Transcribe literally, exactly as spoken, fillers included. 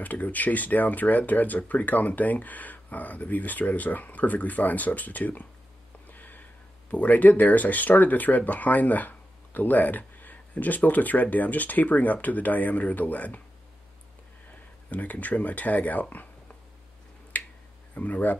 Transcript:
Have to go chase down thread. Thread's a pretty common thing. Uh, the Veevus thread is a perfectly fine substitute. But what I did there is I started the thread behind the, the lead and just built a thread dam, just tapering up to the diameter of the lead. And I can trim my tag out. I'm going to wrap